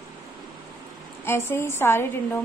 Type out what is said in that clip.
ऐसे ही सारे टिंडों।